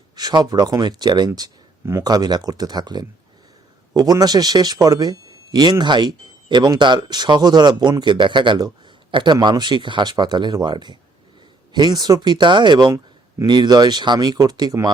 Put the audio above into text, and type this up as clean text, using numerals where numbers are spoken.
সব রকমের চ্যালেঞ্জ মোকাবিলা করতে থাকলেন। উপন্যাসের শেষ পর্বে ইয়েংহাই এবং তার সহোদরা বোনকে দেখা গেল একটা মানসিক হাসপাতালের ওয়ার্ডে। হিংস্র পিতা এবং নির্দয় স্বামী কর্তৃক।